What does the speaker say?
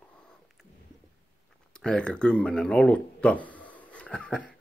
Ehkä 10 olutta.